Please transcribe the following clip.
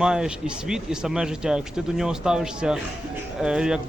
Маєш і світ, і саме життя. Якщо ти до нього ставишся як